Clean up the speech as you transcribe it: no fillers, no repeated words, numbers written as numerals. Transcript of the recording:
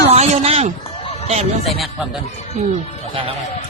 หมออยู่นั่งแซ่บอยู่ ใส่แม็กความกัน อืม เอาใส่ครับ